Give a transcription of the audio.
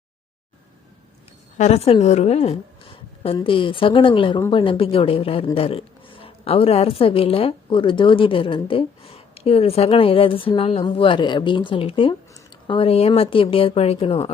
அரசன் ஒருவன் வந்து சகுனங்களை ரொம்ப நம்பிக்கை உடையவராக இருந்தார். அவர் அரசவையில் ஒரு ஜோதிடர் வந்து இவர் சகுனம் எதாவது சொன்னாலும் நம்புவார் அப்படின்னு சொல்லிட்டு அவரை ஏமாற்றி எப்படியாவது பழைக்கணும்.